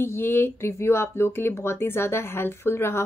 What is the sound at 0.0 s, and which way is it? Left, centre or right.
Speech, left.